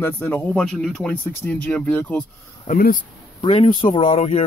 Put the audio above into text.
That's in a whole bunch of new 2016 GM vehicles. I'm in this brand new Silverado here.